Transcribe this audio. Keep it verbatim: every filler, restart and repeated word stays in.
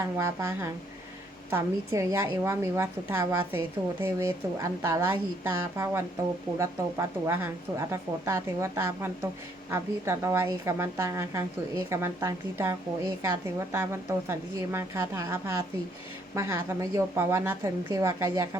วา บาหัง สัมมิเชยยะ เอวะเมวะ สุทธาวาเสสุ เทเวสุ อันตะระหิตา ภะวันโต ปุระโต ปะตุ อะหังสุ อัตถโขตา เทวตา ภะวันโต อภิสัตวา เอกมันตัง อาคังสุ เอกมันตัง ทิตาโข เอกาเทวตา ภะวันโต สันติเกมังคาถาอภาสี มหาสมโย ปวนัสสมิงเทวากายะ